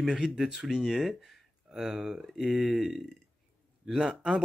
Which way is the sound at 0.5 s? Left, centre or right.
Right.